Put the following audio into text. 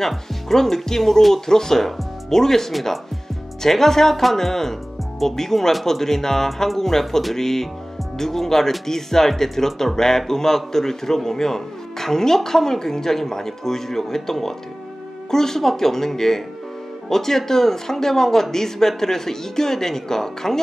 그냥 그런 느낌으로 들었어요. 모르겠습니다. 제가 생각하는 뭐 미국 래퍼들이나 한국 래퍼들이 누군가를 디스할 때 들었던 랩 음악들을 들어보면 강력함을 굉장히 많이 보여주려고 했던 것 같아요. 그럴 수밖에 없는 게 어찌됐든 상대방과 diss battle에서 이겨야 되니까 강력.